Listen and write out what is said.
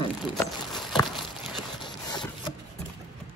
Please.